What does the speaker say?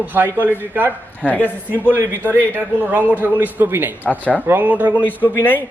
High কোয়ালিটির কাঠ, ঠিক আছে, সিম্পলের ভিতরে, এটার কোনো রং ওঠার কোনো স্কোপই নাই। আচ্ছা, রং ওঠার কোনো স্কোপই নাই।